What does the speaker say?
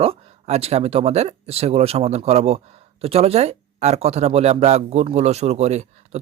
আজকে আমি তোমাদের সেগুলো সমাধান করাবো। তো চলো যাই, আর কথাটা বলে আমরা গুণগুলো শুরু করি। তো।